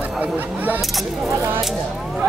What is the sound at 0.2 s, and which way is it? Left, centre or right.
Speech, right.